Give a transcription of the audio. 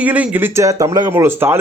கிழிச்ச தமிழக முதல்வர் ஸ்டாலின்.